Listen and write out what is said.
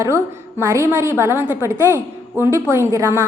మరీ మరీ బలవంత పెడితే ఉండిపోయింది రమ.